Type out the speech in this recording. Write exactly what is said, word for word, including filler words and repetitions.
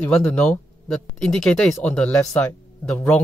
You want to know, the indicator is on the left side, the wrong.